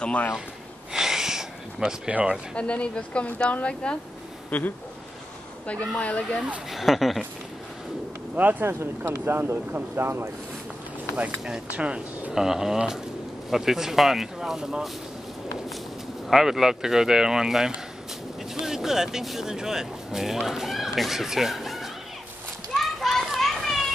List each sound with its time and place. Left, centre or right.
0.0 s a woman's voice: left
0.9 s a sound: centre
2.0 s speech: centre
2.5 s a woman's voice: centre
5.9 s a woman's voice: left
6.7 s speech: centre
8.4 s speech: right
8.6 s speech: right
11.7 s speech: centre
12.4 s speech: centre
16.3 s speech: centre
22.8 s children playing: centre